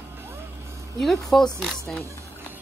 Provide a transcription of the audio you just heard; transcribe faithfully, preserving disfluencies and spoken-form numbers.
You could close this thing.